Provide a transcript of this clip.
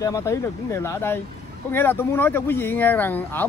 Ma túy được cũng đều là ở đây. Có nghĩa là tôi muốn nói cho quý vị nghe rằng ở.